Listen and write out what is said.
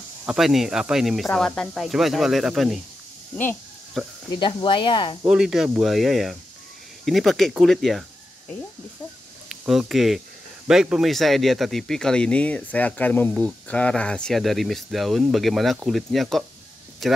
Apa ini? Apa ini, Miss? Perawatan pagi. Coba lihat apa nih? Nih, lidah buaya. Oh, lidah buaya ya. Ini pakai kulit ya? Iya, bisa. Oke. Baik pemirsa Ediata TV, kali ini saya akan membuka rahasia dari Miss Daun, bagaimana kulitnya kok cerah.